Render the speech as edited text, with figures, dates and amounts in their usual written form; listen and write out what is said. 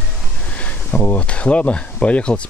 Вот. Ладно, поехал.